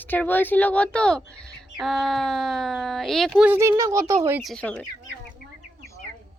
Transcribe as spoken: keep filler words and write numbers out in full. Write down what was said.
বলছিল কত, একুশ দিন না কত হয়েছে সবে।